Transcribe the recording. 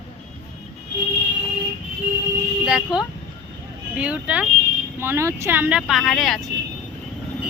দেখো ভিউটা, মনে হচ্ছে আমরা পাহাড়ে আছি।